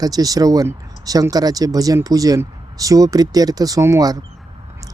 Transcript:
श्रवण, शंकराचे भजन पूजन, शिवप्रित्यर्थ सोमवार.